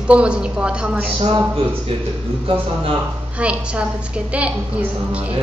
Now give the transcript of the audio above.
5文字にこう当てはまるやつ。シャープつけてうかさな。はい、シャープつけてうかさなで。